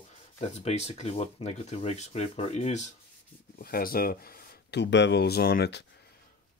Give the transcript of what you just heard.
That's basically what negative rake scraper is. It has two bevels on it.